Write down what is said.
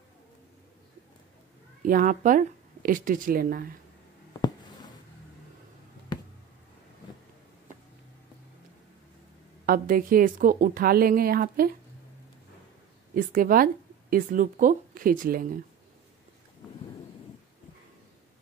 यहाँ पर स्टिच लेना है। अब देखिए इसको उठा लेंगे यहाँ पे। इसके बाद इस लूप को खींच लेंगे।